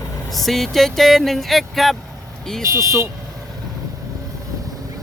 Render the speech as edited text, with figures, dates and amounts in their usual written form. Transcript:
4JJ 1X ครับ Isuzu.